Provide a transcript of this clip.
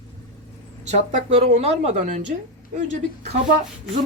Çatlakları onarmadan önce bir kaba